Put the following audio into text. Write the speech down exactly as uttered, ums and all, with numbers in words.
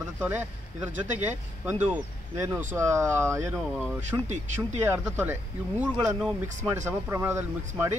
ಅರ್ಧ ತೊಲೆ, ಇದರ ಜೊತೆಗೆ ಒಂದು ಏನು ಸ್ವ ಏನು ಶುಂಠಿ ಶುಂಠಿಯ ಅರ್ಧ ತೊಲೆ, ಇವು ಮೂರುಗಳನ್ನು ಮಿಕ್ಸ್ ಮಾಡಿ ಸಮ ಪ್ರಮಾಣದಲ್ಲಿ ಮಿಕ್ಸ್ ಮಾಡಿ.